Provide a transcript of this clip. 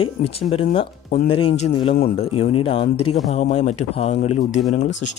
മിച്ചം വരുന്ന 1.5 ഇഞ്ച് നീളം കൊണ്ട് യോനിയുടെ ആന്തരിക ഭാഗമായ മറ്റു ഭാഗങ്ങളിൽ ഉദ്ദീപനങ്ങൾ സൃഷ്ടിക്കും.